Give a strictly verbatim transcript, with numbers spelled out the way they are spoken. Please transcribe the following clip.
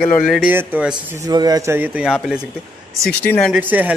Already है तो accessories वगैरह चाहिए तो यहाँ पे ले सकते हो। सिक्सटीन हंड्रेड से।